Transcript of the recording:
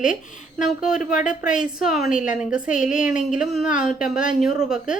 നമുക്ക് ഒരുപാട് പ്രൈസും ആവണില്ല. നിങ്ങൾക്ക് സെയിൽ ചെയ്യണമെങ്കിലും 450-500 രൂപക്ക്.